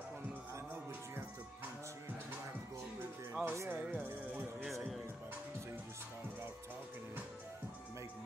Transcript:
I know, but you have to punch in. You don't have to go over there and just say everything at once. You say piece by piece, so you just started off talking and make.